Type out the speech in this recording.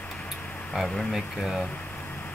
Alright, we're gonna make.